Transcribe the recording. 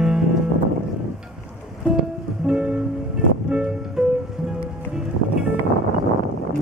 (no speech)